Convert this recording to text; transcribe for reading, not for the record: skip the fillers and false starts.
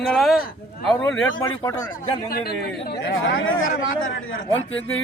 ಅವರು ಲೇಟ್ ಮಾಡಿ ಕೊಟ್ಟರು. ಒಂದು ತಿಂಗಳು.